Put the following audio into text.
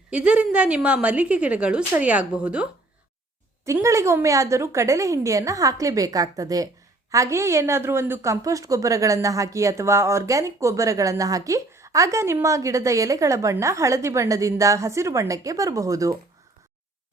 ಇದರಿಂದ ನಿಮ್ಮ ಮಲ್ಲಿಗೆ ಗಿಡಗಳು ಸರಿಯಾಗಬಹುದು. ತಿಂಗಳಿಗೊಮ್ಮೆ ಆದರೂ ಕಡಲೆ ಹಿಂಡಿಯನ್ನು ಹಾಕಲೇಬೇಕಾಗ್ತದೆ. ಹಾಗೆಯೇ ಏನಾದರೂ ಒಂದು ಕಂಪೋಸ್ಟ್ ಗೊಬ್ಬರಗಳನ್ನು ಹಾಕಿ ಅಥವಾ ಆರ್ಗ್ಯಾನಿಕ್ ಗೊಬ್ಬರಗಳನ್ನು ಹಾಕಿ, ಆಗ ನಿಮ್ಮ ಗಿಡದ ಎಲೆಗಳ ಬಣ್ಣ ಹಳದಿ ಬಣ್ಣದಿಂದ ಹಸಿರು ಬಣ್ಣಕ್ಕೆ ಬರಬಹುದು.